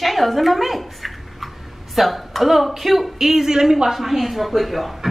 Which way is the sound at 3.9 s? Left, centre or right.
Centre.